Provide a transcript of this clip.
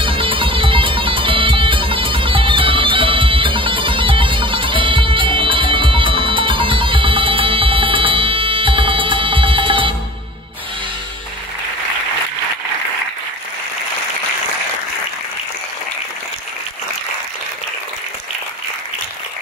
(no speech)